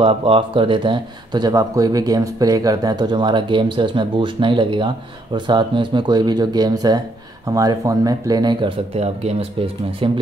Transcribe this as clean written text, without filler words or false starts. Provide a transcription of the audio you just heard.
आप ऑफ़ कर देते हैं तो जब आप कोई भी गेम्स प्ले करते हैं तो जो हमारा गेम्स है उसमें बूस्ट नहीं लगेगा और साथ में इसमें कोई भी जो गेम्स है हमारे फ़ोन में प्ले नहीं कर सकते आप गेम स्पेस में। सिंपली।